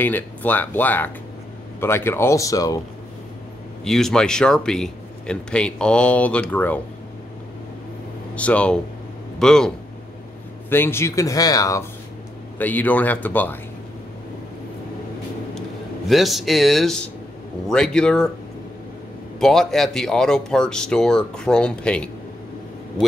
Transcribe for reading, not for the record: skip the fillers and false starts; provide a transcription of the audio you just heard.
Paint it flat black, but I could also use my Sharpie and paint all the grill. So, boom. Things you can have that you don't have to buy. This is regular, bought at the auto parts store chrome paint.